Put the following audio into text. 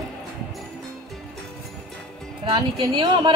রানীকে নিয়েও আমার।